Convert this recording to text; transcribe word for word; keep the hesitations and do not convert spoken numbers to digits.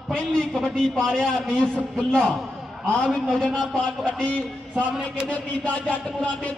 پہلی کبڈی پا رہیا انیس بلا۔ آ وی نوجواناں پا کبڈی۔ سامنے کہندے نیتا جٹ مرادے۔